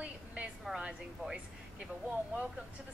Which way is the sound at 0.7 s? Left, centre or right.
Centre.